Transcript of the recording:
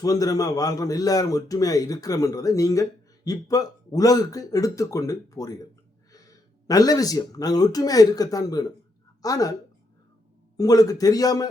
சுதந்திரமாக வாழ்கிறோம், எல்லாரும் ஒற்றுமையாக இருக்கிறோம்ன்றதை நீங்கள் இப்போ உலகுக்கு எடுத்துக்கொண்டு போறீர்கள். நல்ல விஷயம், நாங்கள் ஒற்றுமையாக இருக்கத்தான் வேணும். ஆனால் உங்களுக்கு தெரியாமல்.